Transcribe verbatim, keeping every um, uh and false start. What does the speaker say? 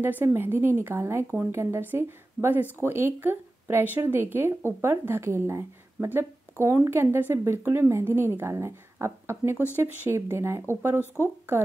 अंदर से मेहंदी नहीं निकालना है कोन के अंदर से, बस इसको एक प्रेशर दे के ऊपर धकेलना है। मतलब कोन के अंदर से बिल्कुल भी मेहंदी नहीं निकालना है, अब अपने को सिर्फ शेप देना है, ऊपर उसको कर।